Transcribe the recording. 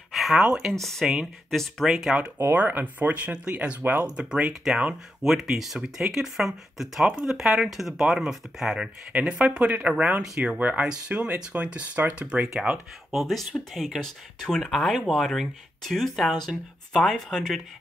How insane this breakout, or unfortunately as well, the breakdown would be. So we take it from the top of the pattern to the bottom of the pattern. And if I put it around here where I assume it's going to start to break out, well, this would take us to an eye-watering 2,500.